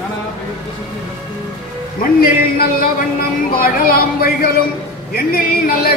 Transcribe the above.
மண்ணில் நல்ல வண்ணம் வாழலாம் வைகளும் எண்ணில் நல்ல.